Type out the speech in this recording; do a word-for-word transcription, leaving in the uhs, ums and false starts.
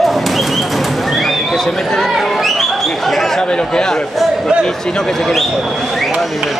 El que se mete dentro ya sabe lo que hay. Y si no, que se quede fuera.